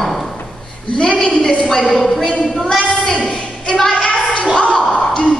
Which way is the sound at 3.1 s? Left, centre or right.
Left.